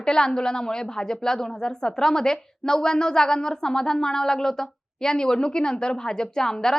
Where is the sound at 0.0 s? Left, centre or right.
Centre.